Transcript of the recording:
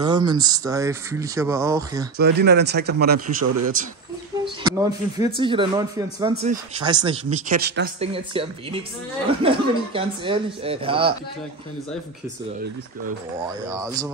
German Style fühle ich aber auch hier. So, Adina, dann zeig doch mal dein Plüschauto jetzt. 944 oder 924? Ich weiß nicht, mich catcht das Ding jetzt hier am wenigsten. Bin ich ganz ehrlich, ey. Ja. Die kleine Seifenkiste, Alter, die ist geil. Boah, ja, so.